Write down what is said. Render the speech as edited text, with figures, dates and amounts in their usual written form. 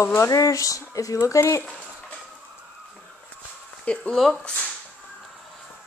Rudders, if you look at it, it looks